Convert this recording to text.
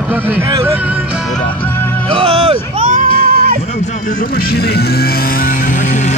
Voda už nám jde do mašiny.